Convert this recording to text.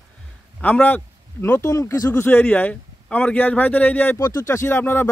আমরা নতুন কিছু কিছু এরিয়ায়, আমার গিয়াস ভাইদের এরিয়ায় প্রচুর চাষিরা আপনারা।